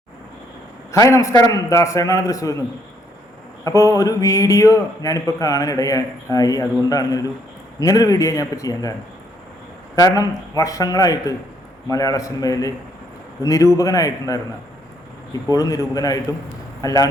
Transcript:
Hi നമസ്കാരം, ദാസേനാണ് തൃശ്ശൂരിൽ നിന്ന്. അപ്പോൾ ഒരു വീഡിയോ ഞാനിപ്പോൾ കാണാനിടയായി, അതുകൊണ്ടാണ് ഇങ്ങനൊരു വീഡിയോ ഞാനിപ്പോൾ ചെയ്യാൻ കാരണം വർഷങ്ങളായിട്ട് മലയാള സിനിമയിൽ നിരൂപകനായിട്ടുണ്ടായിരുന്ന, ഇപ്പോഴും നിരൂപകനായിട്ടും അല്ലാണ്ട്.